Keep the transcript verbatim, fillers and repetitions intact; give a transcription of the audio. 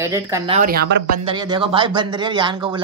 Edit करना है। और यहाँ पर बंदर, ये देखो भाई बंदर यान को बुला।